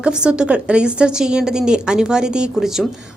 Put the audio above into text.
വഖഫ് സ്വത്തുക്കൾ രജിസ്റ്റർ ചെയ്യേണ്ടതിന്റെ അനിവാര്യതയെക്കുറിച്ചും.